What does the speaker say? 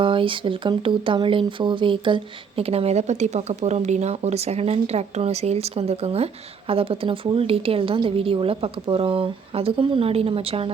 Guys, welcome to Tamil Info Vehicle. இன்றைக்கி நம்ம எதை பற்றி பார்க்க போகிறோம் அப்படின்னா, ஒரு second hand tractor ஒன்று சேல்ஸ்க்கு வந்திருக்குங்க. அதை பற்றின ஃபுல் டீட்டெயில் தான் இந்த வீடியோவில் பார்க்க போகிறோம். அதுக்கு முன்னாடி நம்ம சேனல்.